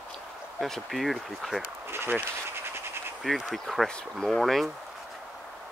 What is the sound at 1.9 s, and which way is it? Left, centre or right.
Insect, right.